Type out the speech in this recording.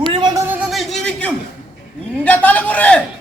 കുഴിമണ്ണ് നിന്ന് നീ ജീവിക്കും. നിന്റെ തലമുറ.